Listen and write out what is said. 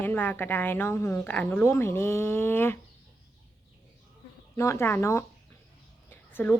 เห็นว่าก็ได้น้องหูก็อนุโลมให้แน่ เนาะจ้าเนาะ สรุป